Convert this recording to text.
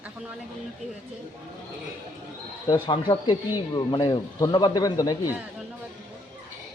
এখন অনেক উন্নতি হয়েছে। তো সাংসদকে কি মানে ধন্যবাদ দেবেন তো নাকি? হ্যাঁ, ধন্যবাদ দেবো।